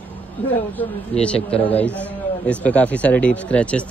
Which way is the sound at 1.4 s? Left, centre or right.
Left.